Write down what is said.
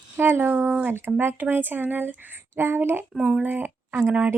Hello, welcome back to my channel. രാവിലെ മോളെ അംഗനവാടി.